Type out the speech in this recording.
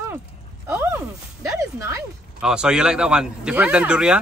Oh, that is nice. Oh, so you like that one? Different than durian?